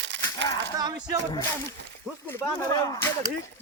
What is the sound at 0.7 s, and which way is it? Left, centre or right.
Speech, centre.